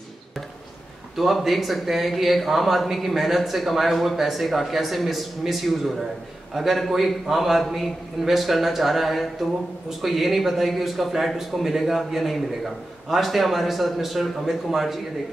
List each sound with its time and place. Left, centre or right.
1.1 s a man's voice: centre